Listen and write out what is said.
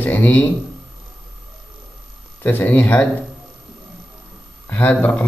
تتعني هاد رقم.